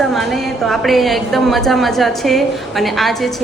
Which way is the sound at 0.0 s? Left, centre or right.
Centre.